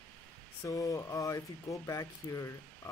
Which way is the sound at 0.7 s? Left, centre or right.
Left.